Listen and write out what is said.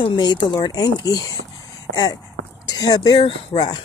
Made the Lord angry at Taberah.